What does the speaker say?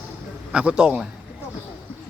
อ่ะคุณโต้งล่ะ